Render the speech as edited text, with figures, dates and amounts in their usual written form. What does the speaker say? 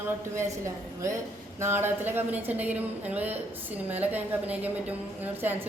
ഞങ്ങൾ ഒട്ടും വിചാരിച്ചില്ല. ഞങ്ങൾ നാടകത്തിലൊക്കെ അഭിനയിച്ചിട്ടുണ്ടെങ്കിലും ഞങ്ങൾ സിനിമയിലൊക്കെ ഞങ്ങൾക്ക് അഭിനയിക്കാൻ പറ്റും, ഇങ്ങനെ ഒരു ചാൻസ്.